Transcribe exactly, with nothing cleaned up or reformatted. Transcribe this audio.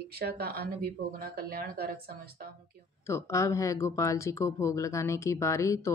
भिक्षा का अन्न भी भोगना कल्याणकारक समझता हूँ। तो अब है गोपाल जी को भोग लगाने की बारी। तो।